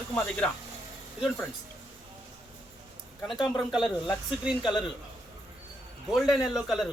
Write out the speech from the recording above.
మా దగ్గర. ఇదిగోండి ఫ్రెండ్స్, కనకాంబరం colour, Lux green colour, golden yellow colour.